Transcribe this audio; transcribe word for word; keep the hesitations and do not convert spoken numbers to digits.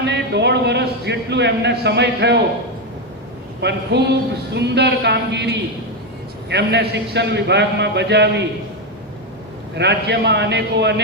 અને દોઢ વર્ષ જેટલું એમને સમય થયો, પણ ખૂબ સુંદર કામગીરી એમને શિક્ષણ વિભાગમાં બજાવી. રાજ્યમાં અનેકો અનેક.